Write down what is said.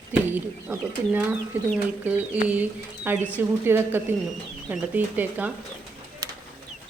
തീരും. അപ്പോൾ പിന്നെ ഇതുങ്ങൾക്ക് ഈ അടിച്ചു കൂട്ടിയതൊക്കെ തിന്നും. കണ്ട തീറ്റയൊക്കെ.